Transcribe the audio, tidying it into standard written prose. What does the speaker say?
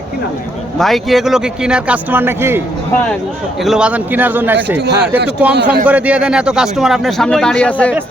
ভাই কি এগুলো কি কেনার কাস্টমার নাকি? এগুলো বাজান কেনার জন্য আসছে। তো একটু কম সম করে দিয়ে দেন, এত কাস্টমার আপনার সামনে দাঁড়িয়ে আছে।